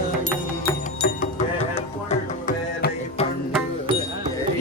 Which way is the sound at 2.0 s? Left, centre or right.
Centre.